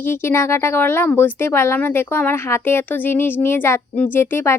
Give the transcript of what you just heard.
কি কেনাকাটা করলাম বুঝতেই পারলাম না। দেখো আমার হাতে এত জিনিস নিয়ে যেতেই পারছি।